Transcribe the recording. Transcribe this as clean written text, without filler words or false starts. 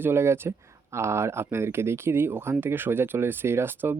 চলে গেছে। আর আপনাদেরকে দেখিয়ে দিই, ওখান থেকে সোজা চলে এসেছে এই রাস্তা।